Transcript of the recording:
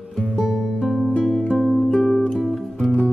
(no speech)